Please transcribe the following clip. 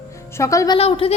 সকালবেলা উঠে।